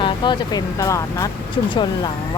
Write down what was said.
ก็จะเป็นตลาดนัดชุมชนหลัง